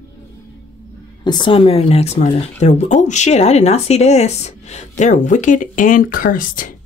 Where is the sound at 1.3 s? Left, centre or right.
Centre; by 6.7 s left.